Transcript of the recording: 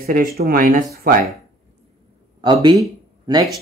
X raise to -5. अभी next.